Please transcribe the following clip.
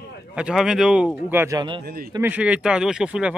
A gente já vendeu o gado já, né? Vendi. Também cheguei tarde hoje que eu fui levar.